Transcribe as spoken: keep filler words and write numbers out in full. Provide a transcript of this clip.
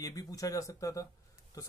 ये भी पूछा जा सकता था। तो।